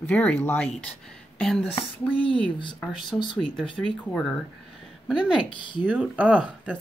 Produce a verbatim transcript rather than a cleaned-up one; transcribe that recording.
Very light. And the sleeves are so sweet. They're three quarter. But isn't that cute? Oh, that's